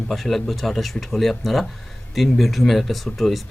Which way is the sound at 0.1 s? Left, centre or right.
Centre.